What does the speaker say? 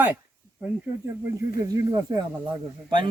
75 75 ઝીંડવા છે આમાં લાગે છે.